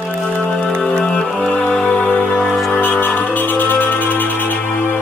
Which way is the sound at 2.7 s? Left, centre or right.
Left.